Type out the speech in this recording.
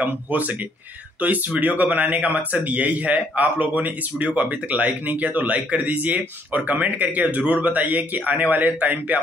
कम हो सके। तो इस वीडियो को बनाने का मकसद यही है। आप लोगों ने इस वीडियो को अभी तक लाइक नहीं किया तो लाइक कर दीजिए और कमेंट करके जरूर बताइए कि आने वाले टाइम पे।